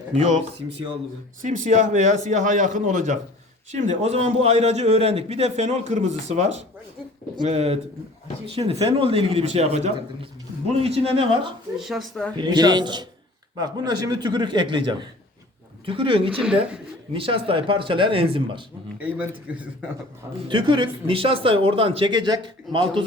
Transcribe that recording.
Yok. Simsiyah oldu bu. Simsiyah veya siyaha yakın olacak. Şimdi o zaman bu ayracı öğrendik. Bir de fenol kırmızısı var. Evet. Şimdi fenolle ilgili bir şey yapacağım. Bunun içinde ne var? Nişasta. Pirinç. Bak buna şimdi tükürük ekleyeceğim. Tükürüğün içinde nişastayı parçalayan enzim var. Eymen tükürsün. Tükürük nişastayı oradan çekecek. Maltoz.